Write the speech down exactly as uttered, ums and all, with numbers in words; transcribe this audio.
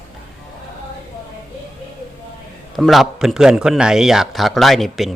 สำหรับเพื่อนๆคนไหนอยากถักลายนี้เป็น